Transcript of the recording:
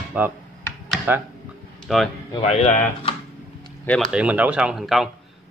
Bật, tắt. Rồi, như vậy là cái mạch điện mình đấu xong thành công.